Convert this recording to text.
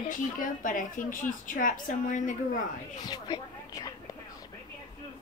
Chica, but I think she's trapped somewhere in the garage.